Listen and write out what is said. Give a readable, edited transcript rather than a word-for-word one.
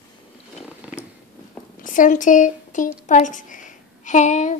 Some city parks have.